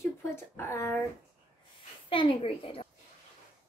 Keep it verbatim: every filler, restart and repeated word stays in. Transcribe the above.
To put our fenugreek. I don't.